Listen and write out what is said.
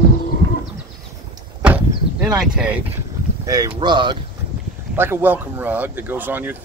Then I take a rug, like a welcome rug that goes on your